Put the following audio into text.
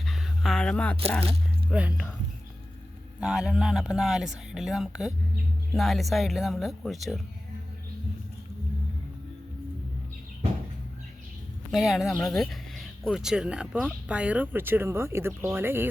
ആഴം മാത്രമാണ് വേണ്ടത്. നാലെണ്ണമാണ്. അപ്പോൾ നാല് സൈഡിൽ നമ്മൾ കുഴിച്ചിടും. ഇങ്ങനെയാണ് നമ്മളത് കുഴിച്ചിടുന്നത്. അപ്പോൾ പയറ് കുഴിച്ചിടുമ്പോൾ ഇതുപോലെ ഈ